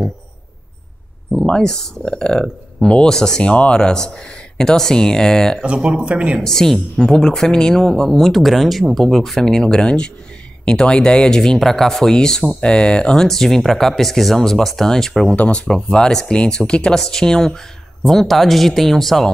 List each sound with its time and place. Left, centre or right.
1.6 s speech: centre
5.6 s speech: right
6.4 s speech: centre
15.3 s speech: left; by 19.3 s centre